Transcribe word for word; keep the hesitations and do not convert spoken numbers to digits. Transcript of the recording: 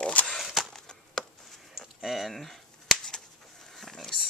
And let me